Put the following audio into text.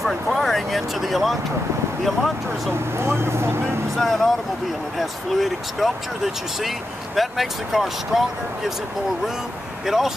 For inquiring into the Elantra. The Elantra is a wonderful new design automobile. It has fluidic sculpture that you see. That makes the car stronger, gives it more room. It also